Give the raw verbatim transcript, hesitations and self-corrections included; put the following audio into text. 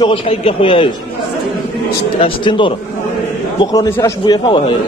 شحال يلقى خويا يوسف؟ ستين دورو. بوقروني سي غاش بويا فوا.